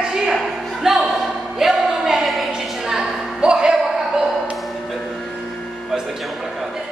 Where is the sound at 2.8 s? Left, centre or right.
Centre.